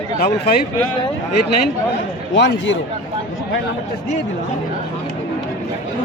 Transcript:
558910। ভাই, নাম্বারটা দিয়ে দিলাম।